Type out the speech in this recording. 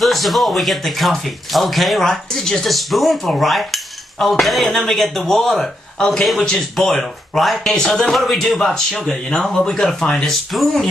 First of all, we get the coffee, okay, right? This is just a spoonful, right? Okay, and then we get the water, okay, which is boiled, right? Okay, so then what do we do about sugar, you know? Well, we've got to find a spoon, you